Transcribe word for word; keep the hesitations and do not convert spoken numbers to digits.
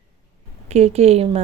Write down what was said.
কে কে এই।